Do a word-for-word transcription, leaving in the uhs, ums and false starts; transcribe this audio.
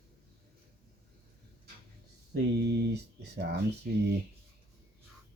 สี่สามสี่